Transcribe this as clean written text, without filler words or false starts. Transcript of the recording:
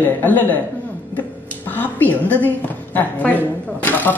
അല്ലല്ലേ, ഇത് പാപ്പിയോ? എന്തത്?